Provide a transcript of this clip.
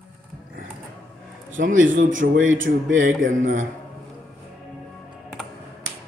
Some of these loops are way too big, and